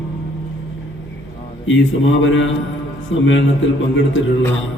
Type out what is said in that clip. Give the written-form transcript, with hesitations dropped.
ഈ സമാപന സമ്മേളനത്തിൽ പങ്കെടുത്തിട്ടുള്ള.